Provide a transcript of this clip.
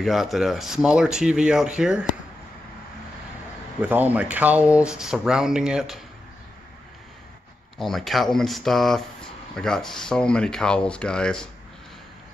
We got the smaller TV out here with all my cowls surrounding it, all my Catwoman stuff. I got so many cowls, guys.